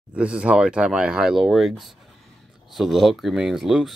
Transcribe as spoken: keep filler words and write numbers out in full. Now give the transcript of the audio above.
This is how I tie my high-low rigs, so the hook remains loose.